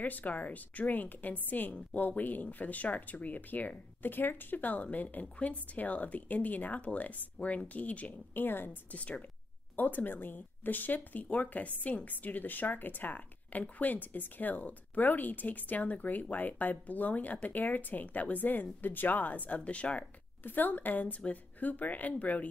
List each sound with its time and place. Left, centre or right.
0.0 s a woman's voice: left
8.9 s speech: left
9.8 s a woman's voice: left
20.4 s a woman's voice: left